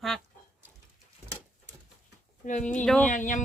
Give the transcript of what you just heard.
ผัก เลยมี ดู เฮียยำ